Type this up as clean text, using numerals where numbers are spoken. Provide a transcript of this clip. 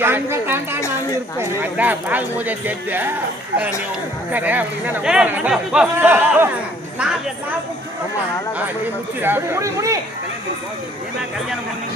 அங்க தாண்டா நான் இருப்பேன். அதான் பார்க்கும்போதே தெரியுது. நீ உட்காரு அப்படின்னா நான் நீ முச்சுடா. முடி முடி. கல்யாணம்.